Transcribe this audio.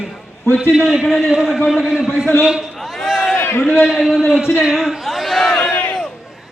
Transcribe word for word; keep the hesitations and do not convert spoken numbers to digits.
వచ్చిందా ఎక్కడైనా ఎవరి అకౌంట్లకైనా పైసలు? రెండు వేల ఐదు వందలు వచ్చినాయా?